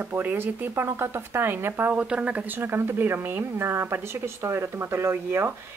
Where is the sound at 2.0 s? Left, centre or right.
Centre.